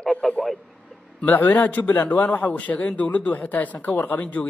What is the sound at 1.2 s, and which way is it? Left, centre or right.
A man's voice, left.